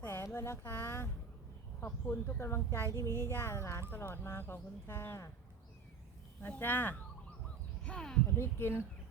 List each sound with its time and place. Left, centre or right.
0.0 s a sound: left
0.3 s speech: left
6.5 s speech: left
7.9 s speech: centre
8.4 s speech: left